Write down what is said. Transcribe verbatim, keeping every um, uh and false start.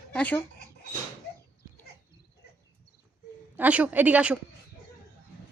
আসো আসো, এদিকে আসো।